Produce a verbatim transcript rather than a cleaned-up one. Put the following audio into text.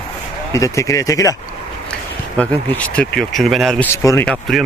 Bir de tekile tekila. Bakın hiç tık yok. Çünkü ben her gün sporunu yaptırıyorum.